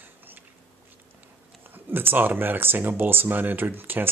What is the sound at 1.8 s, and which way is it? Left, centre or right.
Speech, right.